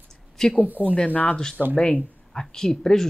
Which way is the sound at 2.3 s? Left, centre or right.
Centre.